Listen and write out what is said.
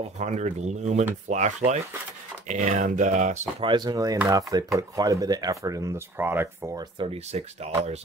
1200 lumen flashlight. And surprisingly enough, they put quite a bit of effort in this product for $36.